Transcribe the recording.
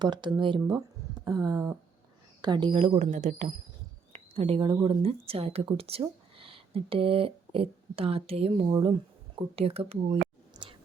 പുറത്തുനിന്ന് വരുമ്പോൾ കടികൾ കൊടുന്നത് കേട്ടോ. കടികൾ കൊടുന്ന് ചായയൊക്കെ കുടിച്ചു. എന്നിട്ട് താത്തയും മോളും കുട്ടിയൊക്കെ പോയി.